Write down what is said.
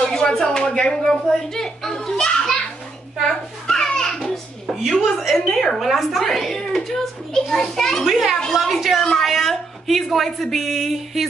You want to tell them what game we're gonna play? Huh? You was in there when I started. We have Lovey Jeremiah. He's going to be